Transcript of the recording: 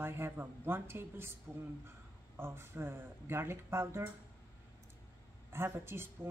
I have a 1 tablespoon of garlic powder, half a teaspoon.